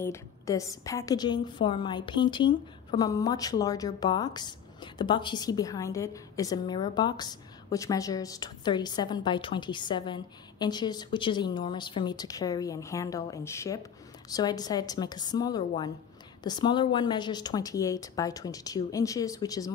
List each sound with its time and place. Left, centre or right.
0.0 s a woman's voice: centre